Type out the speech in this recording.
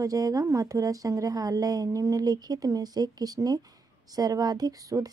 हो जाएगा मथुरा संग्रहालय। निम्नलिखित में से किसने सर्वाधिक शुद्ध